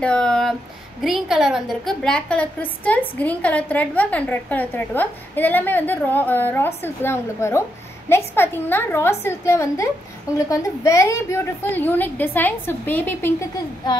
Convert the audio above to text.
Green colour வந்திருக்கு. Black colour crystals, green colour thread work and red colour thread work. இதெல்லாமே வந்து ரா silk தான் உங்களுக்கு வரும். நெக்ஸ்ட் பார்த்தீங்கன்னா ரா சில்க்ல வந்து உங்களுக்கு வந்து very beautiful unique design. So baby பிங்க்குக்கு.